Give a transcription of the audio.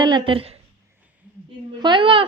चला तर. होय व.